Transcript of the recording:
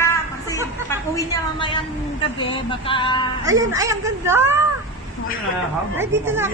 Kasi pag uwi niya mamayang gabi, baka Ayan, ay, ang ganda! Ay, dito na.